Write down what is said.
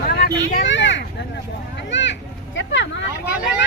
చెప్పు.